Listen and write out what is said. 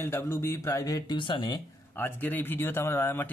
WB private টিউশনে আজকের এই ভিডিওতে আমরা রায়মার্টিন।